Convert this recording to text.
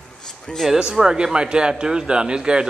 Yeah, this is where I get my tattoos done. These guys